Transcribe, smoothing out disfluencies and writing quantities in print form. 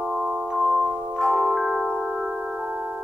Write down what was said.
(no speech)